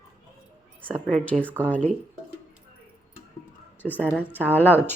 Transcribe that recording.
Separate చేసుకోవాలి. చూసారా, చాలా వచ్చింది.